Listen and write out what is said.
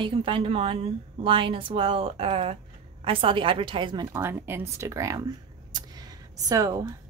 You can find them online as well. I saw the advertisement on Instagram. So